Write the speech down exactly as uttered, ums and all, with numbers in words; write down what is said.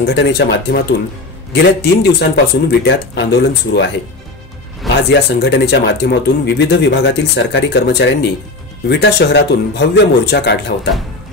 संघटनेच्या माध्यमातून गेल्या तीन दिवसांपासून विट्यात आंदोलन सुरू आहे. आज या संघटनेच्या माध्यमातून विविध विभागातील सरकारी कर्मचाऱ्यांनी विटा शहरातून भव्य मोर्चा काढला होता.